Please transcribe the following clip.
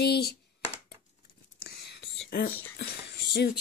Suzuki.